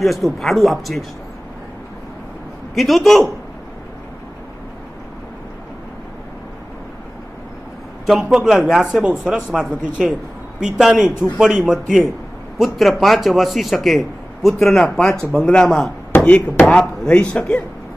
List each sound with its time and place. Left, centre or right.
0.0 s a man's voice: centre
2.7 s a man's voice: centre
8.1 s a man's voice: centre